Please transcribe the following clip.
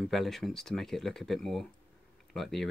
Embellishments to make it look a bit more like the